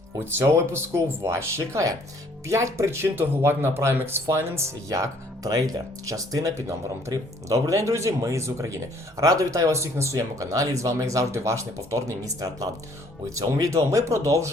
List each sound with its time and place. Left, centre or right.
1.2 s speech: right